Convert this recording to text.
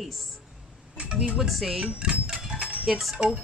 We would say it's